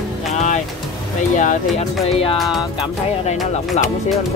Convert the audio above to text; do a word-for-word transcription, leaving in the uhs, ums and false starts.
Rồi bây giờ thì anh Phi cảm thấy ở đây nó lỏng lỏng xíu, anh.